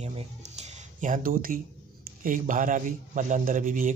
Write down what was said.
हमें। यहाँ दो थी, एक बाहर आ गई, मतलब अंदर अभी भी एक।